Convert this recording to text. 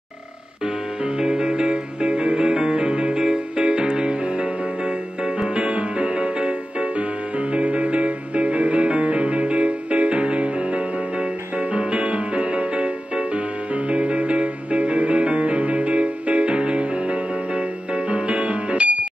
(no speech)